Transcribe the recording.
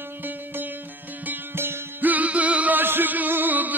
Bülbül aşıkı.